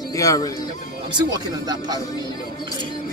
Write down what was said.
Yeah, really. I'm still working on that part of me.